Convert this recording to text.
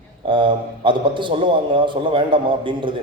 அதை பற்றி சொல்லுவாங்களா சொல்ல வேண்டாமா அப்படின்றது.